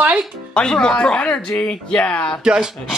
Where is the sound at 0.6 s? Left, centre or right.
Left.